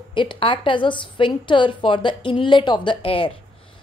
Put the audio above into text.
It acts as a sphincter for the inlet of the air.